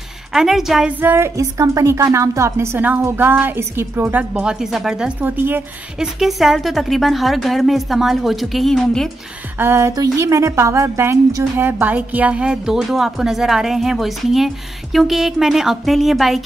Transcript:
Energizer, इस company का नाम तो आपने सुना होगा, इसकी प्रोडक्ट बहुत ही ज़बरदस्त होती है। इसके सेल तो तकरीबन हर घर में इस्तेमाल हो चुके ही होंगे। तो ये मैंने पावर बैंक जो है बाय किया है, दो दो आपको नज़र आ रहे हैं, वो इसलिए क्योंकि एक मैंने अपने लिए बाय।